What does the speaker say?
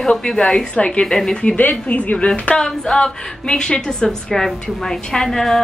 I hope you guys like it, and if you did, please give it a thumbs up. Make sure to subscribe to my channel.